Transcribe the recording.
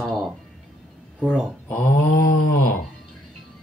ほら。ああ。